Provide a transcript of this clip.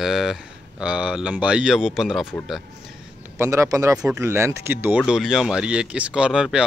है लंबाई है वो 15 फुट है। तो 15-15 फुट लेंथ की दो डोलियाँ हमारी एक इस कॉर्नर पे।